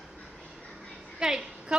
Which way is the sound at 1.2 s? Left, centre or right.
Centre.